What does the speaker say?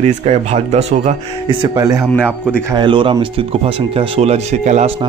Series का यह भाग 10 होगा। इससे पहले हमने आपको दिखाया एलोरा में स्थित गुफा संख्या 16, जिसे कैलाशनाथ